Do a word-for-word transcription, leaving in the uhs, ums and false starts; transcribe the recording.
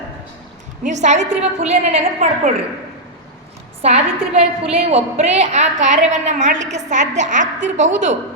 ನೀವು ಸಾವಿತ್ರಿಬಾಯಿ ಫುಲೆಯನ್ನು ನೆನಪು ಮಾಡ್ಕೊಳ್ರಿ. ಸಾವಿತ್ರಿಬಾಯಿ ಫುಲೆ ಒಬ್ಬರೇ ಆ ಕಾರ್ಯವನ್ನು ಮಾಡಲಿಕ್ಕೆ ಸಾಧ್ಯ ಆಗ್ತಿರಬಹುದು.